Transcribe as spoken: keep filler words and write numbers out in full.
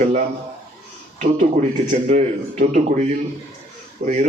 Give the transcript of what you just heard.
எல்லாம் தூத்துக்குடிக்கு சென்று தூத்துக்குடியில் ஒரு.